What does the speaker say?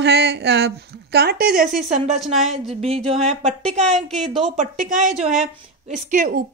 है कांटे जैसी संरचनाएं भी जो है, पट्टिकाएं की दो पट्टिकाएं जो है इसके ऊपर।